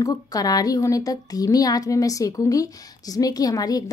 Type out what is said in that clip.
को करारी होने तक धीमी आंच में मैं सेकूंगी, जिसमें कि हमारी एकदम।